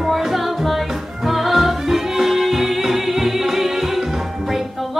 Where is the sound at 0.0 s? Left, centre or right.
Centre.